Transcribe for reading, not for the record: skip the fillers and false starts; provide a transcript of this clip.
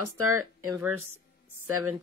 I'll start in verse 7.